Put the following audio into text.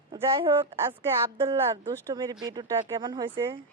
যাই হোক, আজকে আব্দুল্লাহর দুষ্টুমির ভিডিওটা কেমন হয়েছে?